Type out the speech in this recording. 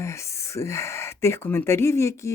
З тих коментарів, які